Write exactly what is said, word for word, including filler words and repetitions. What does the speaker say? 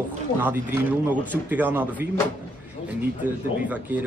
Na die drie nul nog op zoek te gaan naar de vier nul. En niet te, te bivakeren.